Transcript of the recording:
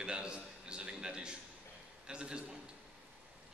With us resolving that issue. That's the first point.